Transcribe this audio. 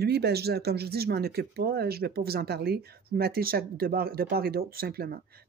Lui, ben, comme je vous dis, je m'en occupe pas, je ne vais pas vous en parler. Vous matez de part et d'autre, tout simplement.